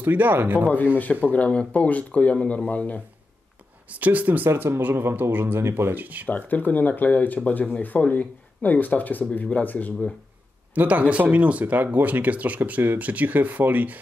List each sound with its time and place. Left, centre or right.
0.0 s speech: right
1.2 s speech: left
3.9 s speech: right
4.5 s speech: right
5.9 s speech: right
6.2 s speech: left
10.7 s speech: right